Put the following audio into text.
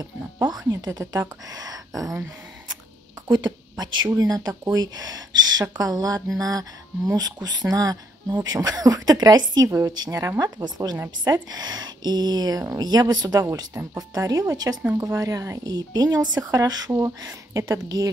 Пахнет это так, какой-то пачульно такой, шоколадно, мускусно. Ну, в общем, какой-то красивый очень аромат, его сложно описать. И я бы с удовольствием повторила, честно говоря. И пенился хорошо этот гель.